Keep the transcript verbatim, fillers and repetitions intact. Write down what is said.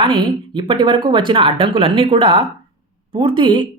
కానీ ఇప్పటి వరకు వచ్చిన అడ్డంకులన్నీ కూడా పూర్తి.